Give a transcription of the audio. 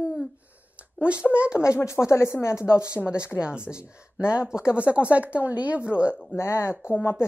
um instrumento mesmo de fortalecimento da autoestima das crianças, né? Porque você consegue ter um livro, né, com uma